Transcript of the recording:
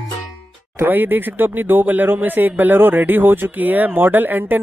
तो भाई ये देख सकते हो अपनी दो बोलेरो में से एक बोलेरो रेडी हो चुकी है। Model N10।